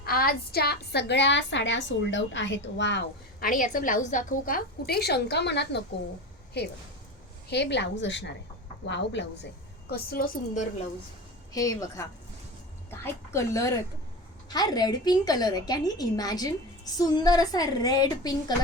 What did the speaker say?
आजच्या सगळ्या साड्या सोल्ड आउट आहेत. वाव. आणि याचं ब्लाऊज दाखवू का? कुठे शंका मनात नको. हे बघा, हे ब्लाऊज असणार आहे. वाव ब्लाऊज आहे, कसलो सुंदर ब्लाऊज. हे बघा काय कलर आहेत. हा red pink colour आहे. Can you imagine? सुंदर असा red pink colour.